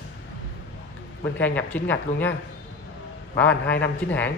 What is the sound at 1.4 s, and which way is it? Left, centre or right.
Speech, centre.